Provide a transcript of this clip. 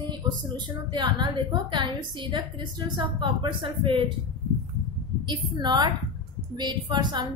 اس سولوشن نوں دھیان نال دیکھو۔ Can you see the crystals of copper sulfate? If not, wait for some.